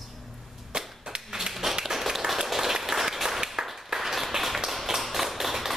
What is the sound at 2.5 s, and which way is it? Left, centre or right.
Applause, centre.